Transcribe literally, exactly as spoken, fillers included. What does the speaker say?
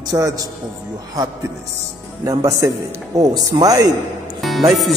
Charge of your happiness. Number seven. Oh, smile. Life is